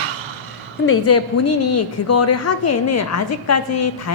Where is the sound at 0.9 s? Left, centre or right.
Left.